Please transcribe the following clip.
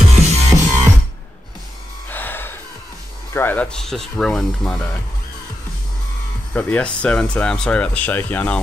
Great, that's just ruined my day. Got the S7 today. I'm sorry about the shaky. I know I'm